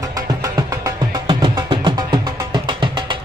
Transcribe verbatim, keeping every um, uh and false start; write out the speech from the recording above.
(no speech)